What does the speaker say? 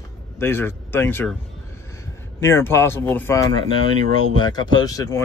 These are things are near impossible to find right now, any rollback. I posted one